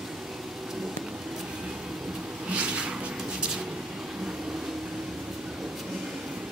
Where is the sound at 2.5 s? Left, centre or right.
Right.